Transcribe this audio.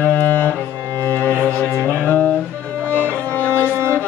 (no speech)